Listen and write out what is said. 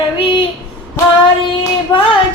Hari.